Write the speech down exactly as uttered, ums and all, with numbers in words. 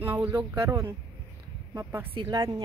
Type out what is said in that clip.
Mahulog karon. Mapasilan niya.